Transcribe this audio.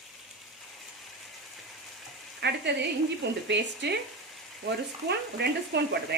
அடுத்தது இஞ்சி பூண்டு பேஸ்ட்டு 1 ஸ்பூன், 2 spoon போட்டுக்கிறேன்.